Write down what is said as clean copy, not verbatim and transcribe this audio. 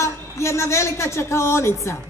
Jedna velika čekaonica.